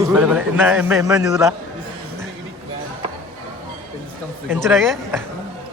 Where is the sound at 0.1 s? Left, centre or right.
Centre.